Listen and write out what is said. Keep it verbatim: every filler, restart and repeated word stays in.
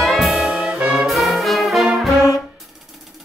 (no speech)